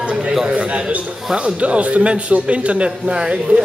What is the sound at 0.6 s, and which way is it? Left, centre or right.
A man's voice, right.